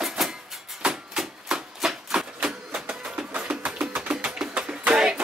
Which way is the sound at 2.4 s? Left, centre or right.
Right.